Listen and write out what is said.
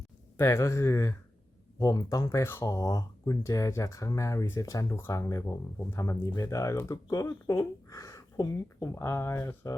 แต่ก็คือ ผมต้องไปขอกุญแจจากข้างหน้า reception ทุกครั้งเลยผมทำแบบนี้ไม่ได้ครับทุกคนผมอายอะครับ